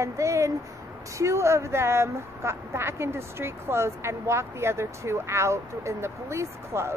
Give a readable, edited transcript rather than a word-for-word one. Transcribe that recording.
And then two of them got back into street clothes and walked the other two out in the police clothes.